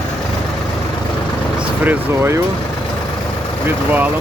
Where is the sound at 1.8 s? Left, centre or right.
Right.